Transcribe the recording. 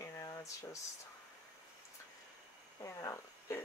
You know, it's just, you know,